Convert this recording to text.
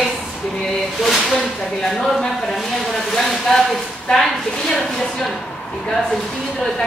Que me doy cuenta que la norma es para mí algo natural en cada pestaña, pequeña respiración, en cada centímetro de